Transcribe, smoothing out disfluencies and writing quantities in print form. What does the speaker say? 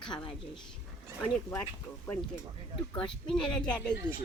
ખાવા જઈશ. અને એક વાત કહું, કોણ કે તું કશ્મીરને રજા દઈ દીધી.